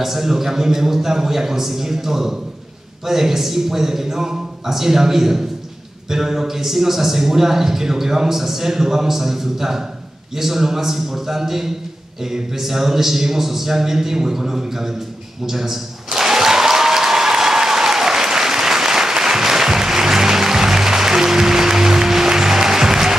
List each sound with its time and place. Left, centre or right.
0.0 s a man's voice: centre
15.4 s applause: centre